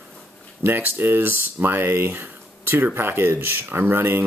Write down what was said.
Next is my tutor package. I'm running